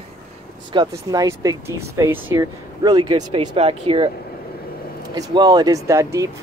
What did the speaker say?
It's got this nice big deep space here, really good space back here as well. It is that deep.